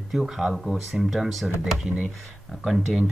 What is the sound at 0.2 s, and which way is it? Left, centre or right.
Speech, centre.